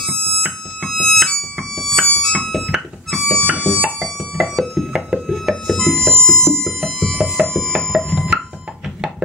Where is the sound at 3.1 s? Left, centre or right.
Centre.